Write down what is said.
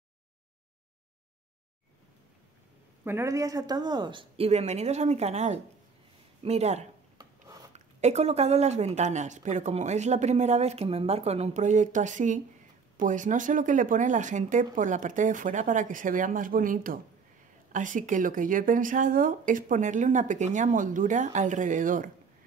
Buenos días a todos y bienvenidos a mi canal. Mirad, he colocado las ventanas, pero como es la primera vez que me embarco en un proyecto así, pues no sé lo que le pone la gente por la parte de fuera para que se vea más bonito. Así que lo que yo he pensado es ponerle una pequeña moldura alrededor.